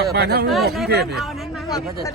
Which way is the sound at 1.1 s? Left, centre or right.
Centre.